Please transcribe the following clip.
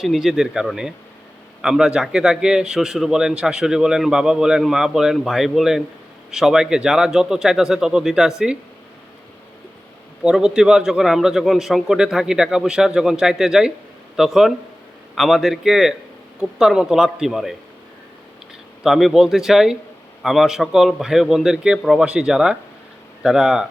নিজেদের কারণে। আমরা যাকে তাকে শ্বশুর বলেন, শাশুড়ি বলেন, বাবা বলেন, মা বলেন, ভাই বলেন, সবাইকে যারা যত চাইতেছে তত দিতে আসি। পরবর্তীবার যখন আমরা সংকটে থাকি টাকা পয়সার, যখন চাইতে যাই, তখন আমাদেরকে কুত্তার মতো লাত্তি মারে। তো আমি বলতে চাই আমার সকল ভাই বোনদেরকে, প্রবাসী যারা, তারা।